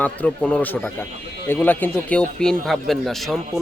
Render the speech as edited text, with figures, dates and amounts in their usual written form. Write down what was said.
মাত্র 1500 টাকা। এগুলা কিন্তু কেউ পিন ভাববেন না, সম্পূর্ণ।